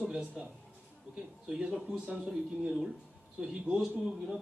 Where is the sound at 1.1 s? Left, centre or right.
Right.